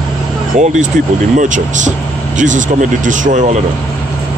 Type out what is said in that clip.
All these people, the merchants, Jesus coming to destroy all of them.